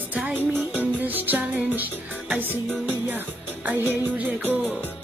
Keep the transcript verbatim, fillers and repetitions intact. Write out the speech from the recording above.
Tag me in this challenge. I see you, Ria. I hear you, Jacob.